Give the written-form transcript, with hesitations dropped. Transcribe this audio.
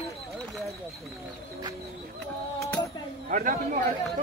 हट जा तुम।